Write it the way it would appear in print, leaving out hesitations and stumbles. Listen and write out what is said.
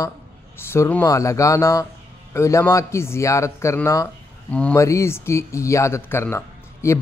सुरमा लगाना, उलमा की ज़ियारत करना, मरीज़ की इयादत करना। ये।